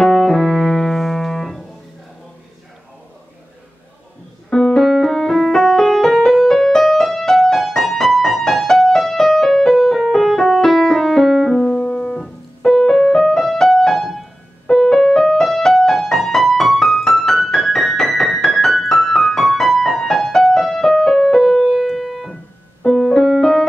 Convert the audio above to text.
(no speech)